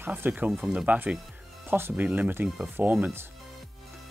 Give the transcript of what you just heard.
Have to come from the battery, possibly limiting performance.